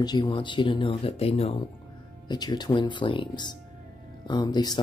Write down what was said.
Energy wants you to know that they know that you're twin flames. They've stopped.